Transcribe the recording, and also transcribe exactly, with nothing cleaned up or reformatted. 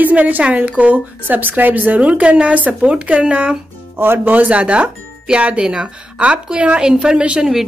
मेरे चैनल को सब्सक्राइब ज़रूर करना, सपोर्ट करना और बहुत ज़्यादा प्यार देना। आपको यहाँ इन्फॉर्मेशन वीडियो।